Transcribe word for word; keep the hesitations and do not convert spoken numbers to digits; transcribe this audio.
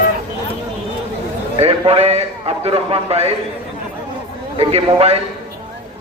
এরপরে আব্দুর রহমান ভাই একটি মোবাইল।